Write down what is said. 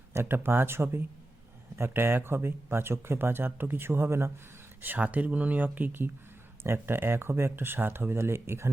একটা 5 হবে, একটা 1 হবে, 5 অক্ষে 5, আর তো কিছু হবে না। 7-এর গুণনীয়ক কী কী? একটা 1 হবে, একটা 7 হবে, তাহলে এখানে।